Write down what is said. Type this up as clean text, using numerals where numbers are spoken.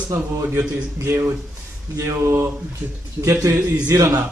Во гетоизирана.